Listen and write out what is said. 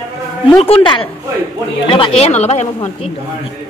মোৰ কোনডাল? ৰ'বা, এয়া নল'বা, এয়া মোৰ ভণ্টি।